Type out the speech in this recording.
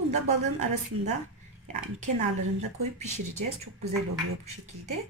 Bunu da balığın arasında, yani kenarlarında koyup pişireceğiz. Çok güzel oluyor bu şekilde.